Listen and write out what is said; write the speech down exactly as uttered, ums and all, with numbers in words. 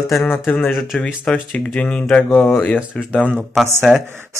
Alternatywnej rzeczywistości, gdzie Ninjago jest już dawno passé.